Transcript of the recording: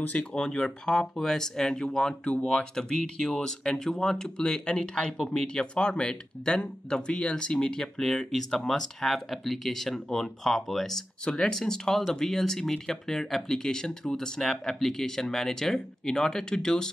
Music on your PopOS and you want to watch the videos and you want to play any type of media format, then the VLC Media Player is the must-have application on PopOS. So let's install the VLC Media Player application through the Snap Application Manager. In order to do so,